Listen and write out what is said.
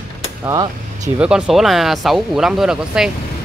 Đó, chỉ với con số là 6 củ 5 thôi là có xe.